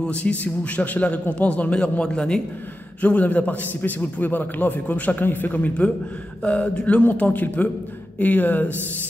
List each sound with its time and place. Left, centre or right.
0.0 s a man's voice: centre